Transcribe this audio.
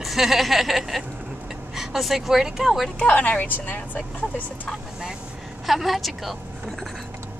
I was like, where'd it go? Where'd it go? And I reached in there and I was like, oh, there's a time in there. How magical.